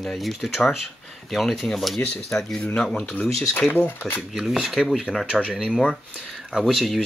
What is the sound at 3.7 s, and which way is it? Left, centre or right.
Speech, left.